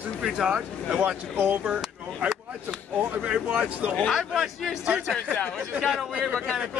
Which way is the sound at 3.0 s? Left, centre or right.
Right.